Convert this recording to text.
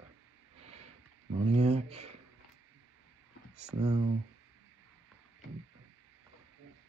Moniak. Snell.